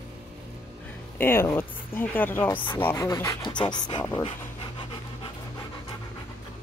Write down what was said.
Ew, he got it all slobbered. It's all slobbered.